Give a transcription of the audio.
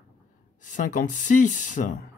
56.